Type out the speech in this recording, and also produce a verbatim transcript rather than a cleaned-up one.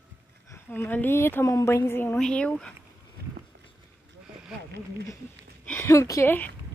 Vamos ali tomar um banhozinho no rio. O quê?